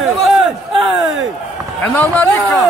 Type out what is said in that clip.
En nou naar lichaam.